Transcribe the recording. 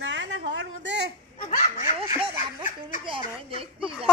না না হওয়ার মধ্যে রান্না শুরু আমি দেখছি।